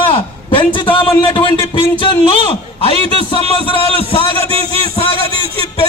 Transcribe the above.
పెంచుతామన్నటువంటి పింఛన్ను 5 సంవత్సరాలు సాగదీసి సాగదీసి.